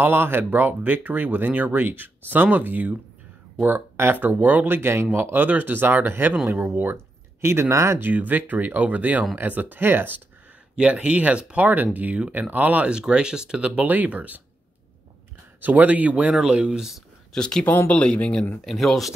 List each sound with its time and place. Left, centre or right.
0.0 s speech: right
7.7 s speech: right
8.0 s speech: right
10.8 s speech: centre
13.8 s speech: right
15.6 s speech: right; by 16.9 s centre
17.3 s speech: centre
17.6 s speech: left
18.6 s speech: centre